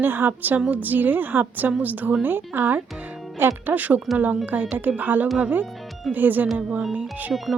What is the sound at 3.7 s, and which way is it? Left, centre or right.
Speech, right.